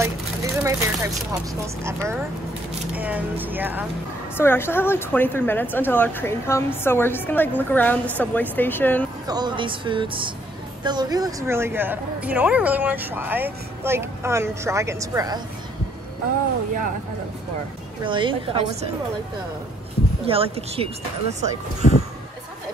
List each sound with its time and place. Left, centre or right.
0.0 s speech: centre
4.4 s a woman's voice: centre
9.3 s speech: centre
18.0 s speech: centre
20.2 s speech: centre